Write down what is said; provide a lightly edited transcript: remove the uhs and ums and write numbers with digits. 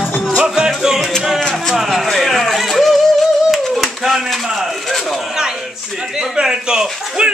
Perfetto, un cane mal. Dai, sì, perfetto.